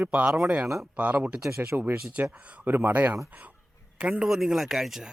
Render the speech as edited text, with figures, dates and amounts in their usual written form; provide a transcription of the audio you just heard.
ഒരു പാറമടയാണ്. പാറ പൊട്ടിച്ച ശേഷം ഉപേക്ഷിച്ച ഒരു മടയാണ്. കണ്ടോ നിങ്ങളാ കാഴ്ച?